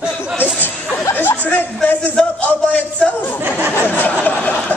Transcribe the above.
This trick messes up all by itself.